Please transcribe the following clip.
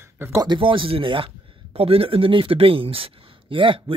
They've got devices in here, probably underneath the beams, yeah,